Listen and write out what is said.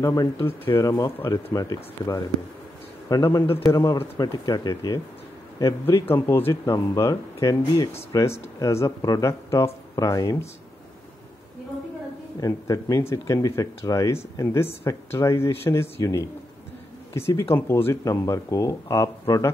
Fundamental theorem of arithmetics के बारे में। Fundamental theorem of arithmetic क्या कहती है? Every composite number can be expressed as a product of primes and that means it can be factorized and this factorization is unique. किसी भी composite number को आप product